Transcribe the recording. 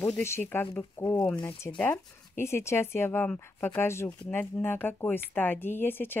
Будущей как бы комнате, да. И сейчас я вам покажу, на какой стадии я сейчас.